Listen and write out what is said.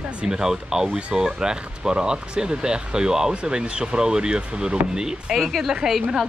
Sind wir halt alle so recht parat gewesen. Und dann dachte ich, ja also, wenn es schon Frauen rufen, warum nicht? Eigentlich haben wir halt